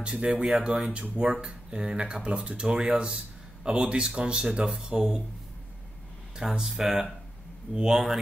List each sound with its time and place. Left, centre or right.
0.0 s speech: right
1.1 s speech: right
6.6 s speech: centre